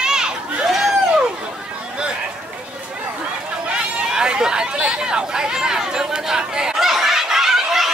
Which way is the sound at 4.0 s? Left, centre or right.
Centre.